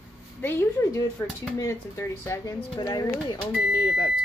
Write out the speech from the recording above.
They usually do it for 2 minutes and 30 seconds, but I really only need about 2.